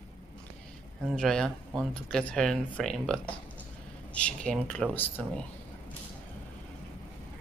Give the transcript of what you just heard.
Andrea, want to get her in frame, but she came close to me.